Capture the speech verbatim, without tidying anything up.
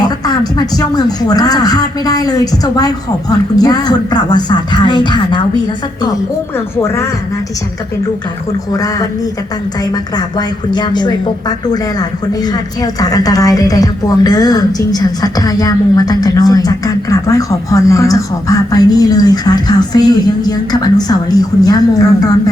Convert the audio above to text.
ก็ตามที่มาเที่ยวเมืองโคราชก็จะพลาดไม่ได้เลยที่จะไหว้ขอพรคุณย่าบุคคลประวัติศาสตร์ไทย ในฐานะวีรสตรีกอบกู้เมืองโคราชในฐานะที่ฉันก็เป็นลูกหลานคนโคราชวันนี้ก็ตั้งใจมากราบไหว้คุณย่าโมช่วยปกปักดูแลหลานคนนี้คลาดแคล้วจากอันตรายใดๆทั้งปวงเด้อความจริงฉันศรัทธาย่าโมมาตั้งแต่น้อยเสร็จจากการกราบไหว้ขอพรแล้ว ก็จะขอพาไปนี่เลยคลาสคาเฟ่อยู่เยื้องๆกับอนุสาวรีย์คุณย่าโมร้อนๆแบบ